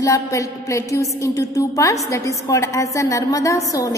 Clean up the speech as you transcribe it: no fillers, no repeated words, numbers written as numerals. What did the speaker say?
Plateaus into two parts, that is called as the Narmada Sone.